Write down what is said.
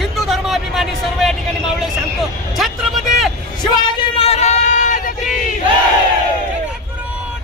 हिंदू धर्माभिमानी सर्व या ठिकाणी मावळे सांगतो, छत्रपती शिवाजी महाराज की जय! जगद्गुरु.